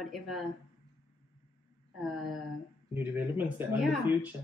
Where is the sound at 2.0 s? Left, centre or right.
Centre.